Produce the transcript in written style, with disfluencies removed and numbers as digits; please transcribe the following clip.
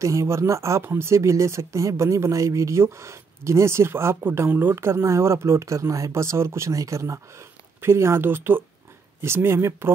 हैं, वरना आप हमसे भी ले सकते हैं बनी बनाई वीडियो, जिन्हें सिर्फ आपको डाउनलोड करना है और अपलोड करना है, बस और कुछ नहीं करना। फिर यहाँ दोस्तों इसमें हमें।